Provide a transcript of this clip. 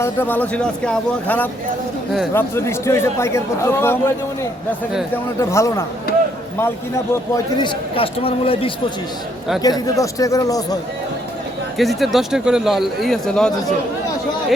বাজারটা ভালো ছিল, আজকে আবহাওয়া খারাপ, রাত্রে বৃষ্টি হয়েছে, পাইকার পত্র কম, বেচা কিনি তেমন একটা ভালো না। মাল কিনা 35, কাস্টমার মূল্য 20-25, কেজিতে 10 টাকা করে লস হয়। কেজিতে 10 টাকা করে এই আছে, লস হচ্ছে।